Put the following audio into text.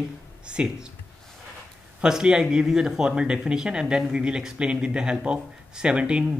Series. Firstly, I give you the formal definition and then we will explain with the help of 17